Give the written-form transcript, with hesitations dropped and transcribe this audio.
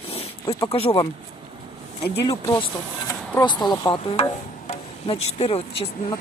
Ось покажу вам. Ділю просто лопатою на 4, на.